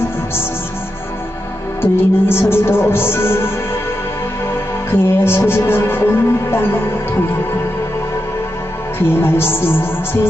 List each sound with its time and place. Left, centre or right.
1.8 s speech: left
4.9 s speech: left
9.0 s speech: left